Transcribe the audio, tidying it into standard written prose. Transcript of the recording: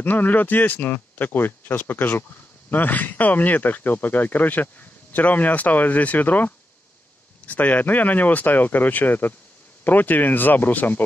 Ну, лед есть, но такой, сейчас покажу. Но я вам не это хотел показать. Короче, вчера у меня осталось здесь ведро стоять. Ну, я на него ставил, короче, этот противень с забрусом.